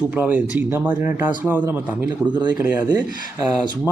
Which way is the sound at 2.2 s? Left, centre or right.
Right.